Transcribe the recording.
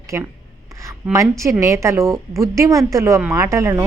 ముఖ్యం. మంచి నేతలు, బుద్ధిమంతుల మాటలను.